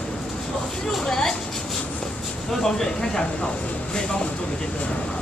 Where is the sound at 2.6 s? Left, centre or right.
Centre.